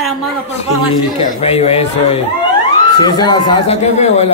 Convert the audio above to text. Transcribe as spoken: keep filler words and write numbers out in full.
Sí, qué feo eso, eh. Si esa es la salsa, qué feo es la